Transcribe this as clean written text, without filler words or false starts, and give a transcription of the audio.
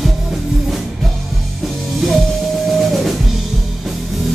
(no speech)